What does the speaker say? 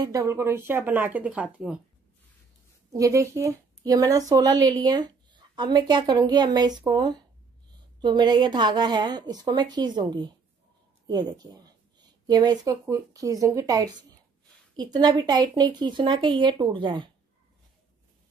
Double crochet बना के दिखाती हूँ। ये देखिए, ये मैंने 16 ले लिए हैं। अब मैं क्या करूँगी, अब मैं इसको जो मेरा ये धागा है इसको मैं खींच दूँगी। ये देखिए, ये मैं इसको खींच दूँगी टाइट से। इतना भी टाइट नहीं खींचना कि ये टूट जाए।